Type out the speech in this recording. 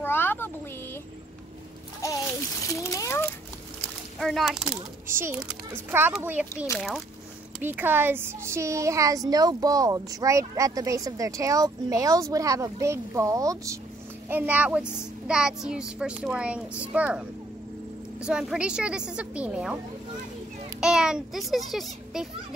Probably a female, or not he, she is probably a female because she has no bulge right at the base of their tail. Males would have a big bulge, and that's used for storing sperm. So I'm pretty sure this is a female. And this is just, they